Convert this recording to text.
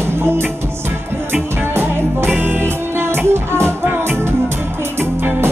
Peace, living my life for free. Now you are wrong. You took me from the